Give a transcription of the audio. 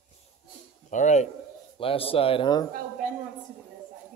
All right, last side, huh? Oh, Ben wants to do this side.